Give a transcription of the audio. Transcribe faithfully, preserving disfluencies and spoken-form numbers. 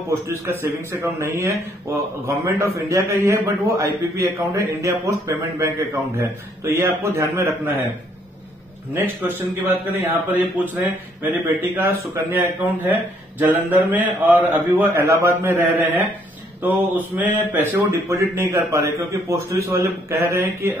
Post office का savings account नहीं है, वो गवर्नमेंट ऑफ इंडिया का ही है, बट वो I P P account है, India post payment bank account है। तो ये आपको ध्यान में रखना है। नेक्स्ट क्वेश्चन की बात करें, यहाँ पर ये पूछ रहे हैं मेरी बेटी का सुकन्या अकाउंट है जलंधर में और अभी वो इलाहाबाद में रह रहे हैं, तो उसमें पैसे वो डिपॉजिट नहीं कर पा रहे क्योंकि पोस्ट ऑफिस वाले कह रहे हैं कि।